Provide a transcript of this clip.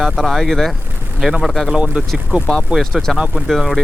ಆ ಥರ ಆಗಿದೆ, ಏನು ಮಾಡೋಕ್ಕಾಗಲ್ಲ. ಒಂದು ಚಿಕ್ಕ ಪಾಪು ಎಷ್ಟು ಚೆನ್ನಾಗಿ ಕುಂತಿದೆ ನೋಡಿ.